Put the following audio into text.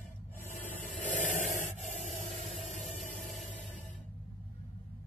(no speech)